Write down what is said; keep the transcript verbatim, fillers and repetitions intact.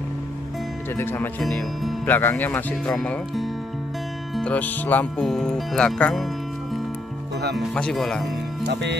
Identik sama Genio. Belakangnya masih tromel. Terus lampu belakang bohlam. Masih bolam. Tapi